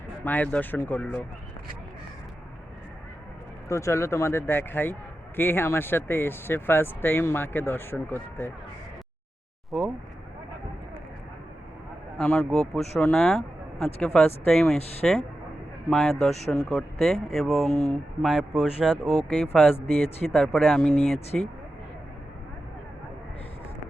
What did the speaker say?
মায়ের দর্শন করলো। তো চলো তোমাদের দেখাই কে আমার সাথে এসছে ফার্স্ট টাইম মাকে দর্শন করতে। ও আমার গোপু সোনা আজকে ফার্স্ট টাইম এসছে মায়ের দর্শন করতে এবং মায়ের প্রসাদ ওকেই ফার্স্ট দিয়েছি, তারপরে আমি নিয়েছি।